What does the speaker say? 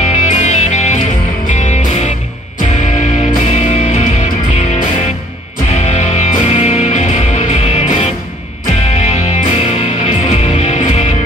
(no speech)